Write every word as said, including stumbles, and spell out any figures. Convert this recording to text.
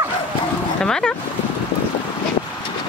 Tamara.